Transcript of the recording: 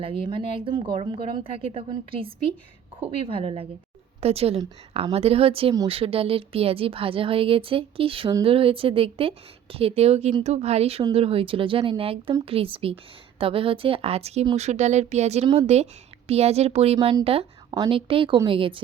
লাগে, মানে একদম গরম গরম থাকে তখন ক্রিস্পি, খুবই ভালো লাগে। তো চলুন, আমাদের হচ্ছে মুসুর ডালের পেঁয়াজি ভাজা হয়ে গেছে, কি সুন্দর হয়েছে দেখতে, খেতেও কিন্তু ভারী সুন্দর হয়েছিল জানেন, একদম ক্রিস্পি। তবে হচ্ছে আজকে মুসুর ডালের পেঁয়াজির মধ্যে পেঁয়াজের পরিমাণটা অনেকটাই কমে গেছে।